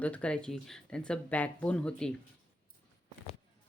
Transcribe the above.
मदत करायची, त्यांचं बॅकबोन होती.